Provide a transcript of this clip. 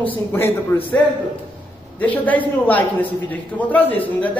Uns 50%, deixa 10 mil likes nesse vídeo aqui que eu vou trazer. Se não der